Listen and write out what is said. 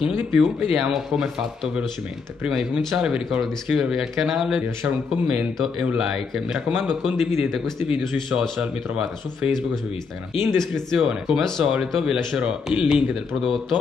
Di più, vediamo come è fatto velocemente. Prima di cominciare vi ricordo di iscrivervi al canale, di lasciare un commento e un like. Mi raccomando, condividete questi video sui social, mi trovate su Facebook e su Instagram. In descrizione, come al solito, vi lascerò il link del prodotto.